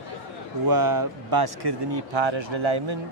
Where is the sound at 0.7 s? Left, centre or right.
Right.